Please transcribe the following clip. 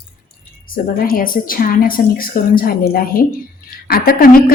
So बघा, हे असं छान असं मिक्स करून झालेलं आहे. आता कमीत